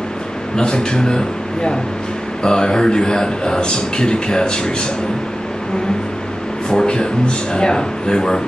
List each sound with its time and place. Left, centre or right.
0.6 s a man's voice: left
6.7 s a man's voice: centre